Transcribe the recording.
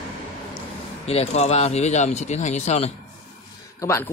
Thì để khò vào thì bây giờ mình sẽ tiến hành như sau này. Các bạn cũng